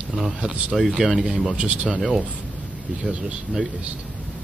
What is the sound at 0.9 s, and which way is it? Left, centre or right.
Speech, centre.